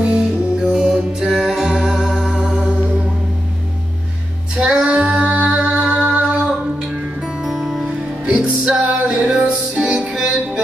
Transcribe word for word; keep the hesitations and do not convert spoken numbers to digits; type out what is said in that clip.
We go down, town. It's our little secret.